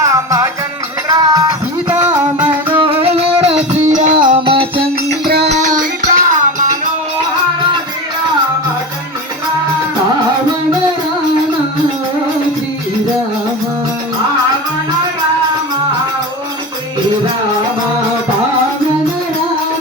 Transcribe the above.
రామచంద్ర. సీతా మనోహర శ్రీరామచంద్ర. సీతా మనోహర శ్రీరామచంద్ర. పావన రామ శ్రీరామ. పావన రామ ఓం శ్రీరామ. పావన రామ.